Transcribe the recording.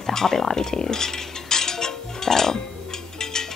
At Hobby Lobby too. So.